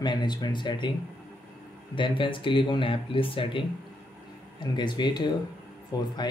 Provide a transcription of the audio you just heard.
Management setting. Then friends, click on app list setting and guys wait here for 5.